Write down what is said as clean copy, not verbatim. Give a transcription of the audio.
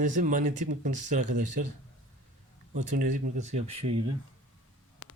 Tanesi manyetik mıknatıs arkadaşlar. Ortonezik mıknatıs yapışıyor gibi.